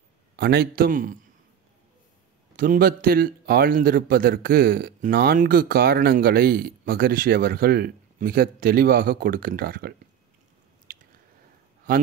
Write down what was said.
அனைத்தும் துன்பத்தில் ஆழ்ந்திருப்பதற்கு 4 காரணங்களை மகரிஷி அவர்கள் மிக தெளிவாக கொடுக்கின்றார்கள்.